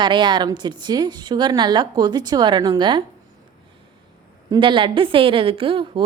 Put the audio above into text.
கரைய ஆரம்பிச்சிருச்சு. சுகர் நல்லா கொதிச்சு வரணுங்க. இந்த லட்டு செய்கிறதுக்கு.